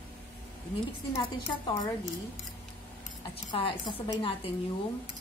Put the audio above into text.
Imimix din natin siya thoroughly. At saka isasabay natin yung